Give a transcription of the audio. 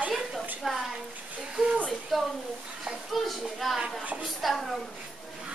A je to fajn i kvůli tomu, že plži ráda Husta Hromu.